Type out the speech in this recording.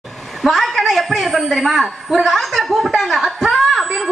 வாழ்க்கைனா எப்படி இருக்கணும் தெரியுமா? ஒரு காலத்துல கூப்பிட்டாங்க அத்தா அப்படின்னு.